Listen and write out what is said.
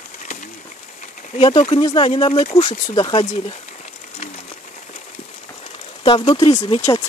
Я только не знаю, они, наверное, кушать сюда ходили. Там внутри замечательно.